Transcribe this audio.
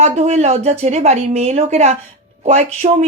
বাধ্য হয়ে লজ্জা ছেড়ে বাড়ির মেয়ে লোকেরা কয়েকশো।